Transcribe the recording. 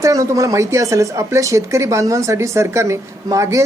मित्रांनो, तुम्हाला माहिती असेलच, आपल्या शेतकरी बांधवांसाठी सरकारने मागे.